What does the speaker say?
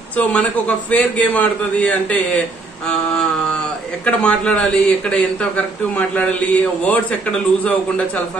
So మనకు ఒక fair game ఆడుతుంది అంటే ఎక్కడ మాట్లాడాలి, ఎక్కడ ఎంత కరెక్ట్ మాట్లాడాలి, వర్డ్స్ ఎక్కడ లూజ్ అవ్వకుండా చాలా.